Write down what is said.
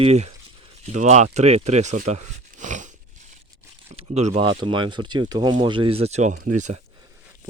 Два, три, три сорта. Дуже багато маємо сортів, того може і за цього. Дивіться.